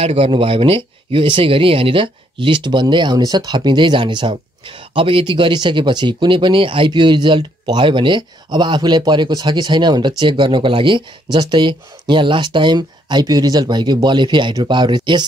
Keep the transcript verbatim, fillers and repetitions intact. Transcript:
Add गर्नुभयो भने यो यसै गरी यहाँनिर लिस्ट बन्दै आउनेछ, थपिँदै जानेछ। अब यति गरिसकेपछि कुनै पनि आइपिओ रिजल्ट भयो भने अब आफूलाई परेको छ कि छैन भनेर चेक गर्नको लागि, जस्तै यहाँ last time IPO result भएको बलेफी हाइड्रो पावर, यस।